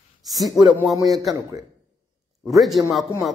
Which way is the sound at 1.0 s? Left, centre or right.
Centre.